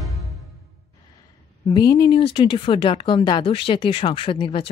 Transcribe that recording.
BNAnews24.com দ্বাদশ জাতীয় সংসদ নির্বাচন।